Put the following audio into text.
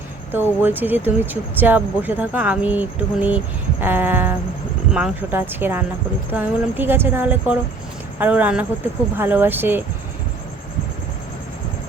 তো ও বলছে যে তুমি চুপচাপ বসে থাকো, আমি একটুখানি মাংসটা আজকে রান্না করি। তো আমি বললাম ঠিক আছে তাহলে করো। আর ও রান্না করতে খুব ভালোবাসে।